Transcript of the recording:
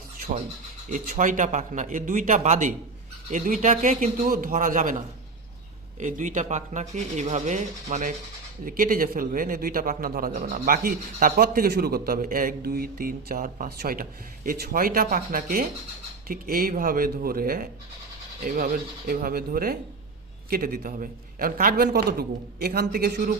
6, এই 6টা পাখনা, এ দুইটা বাদে, এ দুইটাকে কিন্তু ধরা যাবে না। এই দুইটা পাখনাকে এইভাবে মানে কেটে যে ফেলবেন, এই দুইটা পাখনা ধরা যাবে না। বাকি তারপর থেকে শুরু করতে হবে 1 2 3 4 5 6টা। এই 6টা পাখনাকে ঠিক এইভাবে ধরে, এইভাবে এভাবে ধরে কেটে দিতে হবে। এখন কাটবেন কতটুকু, এখান থেকে শুরু।